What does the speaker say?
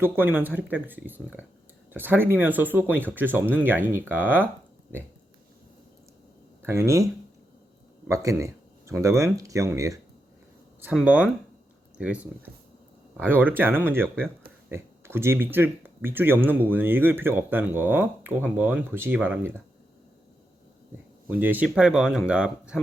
수도권이면 사립대학일 수 있으니까요. 자, 사립이면서 수도권이 겹칠 수 없는 게 아니니까 네. 당연히 맞겠네요. 정답은 기역 리을 3번 되겠습니다. 아주 어렵지 않은 문제였고요. 네, 굳이 밑줄이 없는 부분은 읽을 필요가 없다는 거 꼭 한번 보시기 바랍니다. 네, 문제 18번 정답.